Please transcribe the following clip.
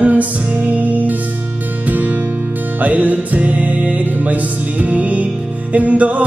Seas. I'll take my sleep in.